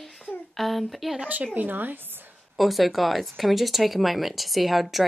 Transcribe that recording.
But yeah, that should be nice. Also, guys, can we just take a moment to see how